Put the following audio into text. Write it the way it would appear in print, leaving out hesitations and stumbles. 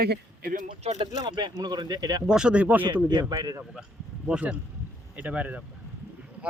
এবার চটটা দিলাম, আপনি মনে করেন যে এটা বসো দেখি, বসো তুমি। বাইরে যাবো গা। বসো। এটা বাইরে যাবো।